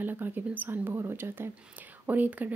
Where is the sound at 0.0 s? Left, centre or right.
Right.